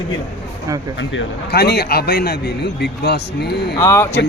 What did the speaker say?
Okay. కానీ Abhay Naveen big boss ని.